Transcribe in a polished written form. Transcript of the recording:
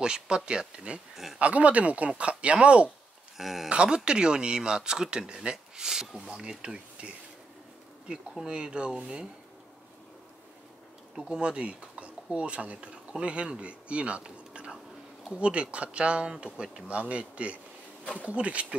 こう引っ張ってやってね、あくまでもこの山をかぶってるように今作ってんだよね。ここ曲げといて、でこの枝をね、どこまでいくか、こう下げたらこの辺でいいなと思ったら、ここでカチャンとこうやって曲げて、ここで切っと。